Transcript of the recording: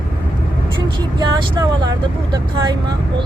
Çünkü yağışlı havalarda burada kayma.